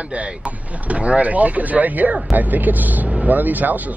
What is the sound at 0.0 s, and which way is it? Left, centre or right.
Speech, right.